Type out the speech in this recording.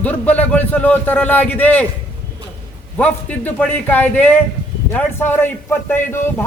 ದುರ್ಬಲಗೊಳಿಸಲು ತರಲಾಗಿದೆ. ವಕ್ಫ್ ತಿದ್ದುಪಡಿ ಕಾಯ್ದೆ 2025.